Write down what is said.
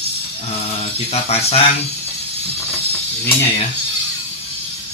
Kita pasang ininya ya.